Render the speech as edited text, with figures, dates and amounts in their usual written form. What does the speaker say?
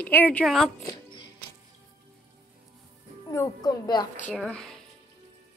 Airdrop. No, come back here.